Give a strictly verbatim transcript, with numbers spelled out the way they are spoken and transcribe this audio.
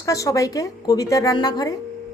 নমস্কার সবাইকে, কবিতার রান্নাঘরে।